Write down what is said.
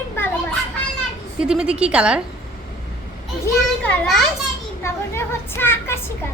ভালোবাসি। তিতিমিতি কি colour? Green colour, তারপরে হচ্ছে আকাশি কালার।